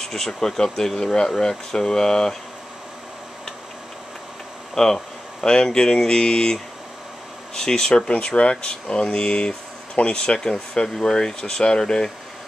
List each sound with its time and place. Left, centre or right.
0.0 s speech: centre
4.7 s speech: centre
8.2 s speech: left